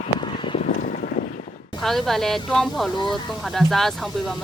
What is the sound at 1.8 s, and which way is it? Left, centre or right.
Speech, centre.